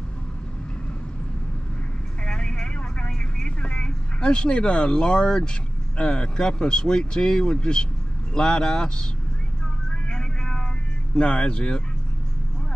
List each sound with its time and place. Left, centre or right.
2.2 s vehicle: centre
5.9 s speech: left
9.8 s vehicle: centre
11.1 s speech: left